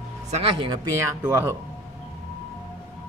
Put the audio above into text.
三角形的边仔拄仔好。